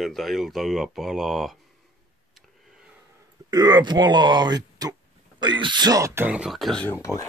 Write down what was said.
Ilta yö palaa. Yö palaa vittu. Ai saatana, tuo käsi on poikki.